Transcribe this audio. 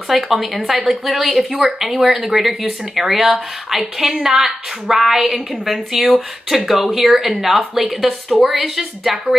Like on the inside. Like literally if you were anywhere in the greater Houston area, I cannot try and convince you to go here enough. Like the store is just decorated.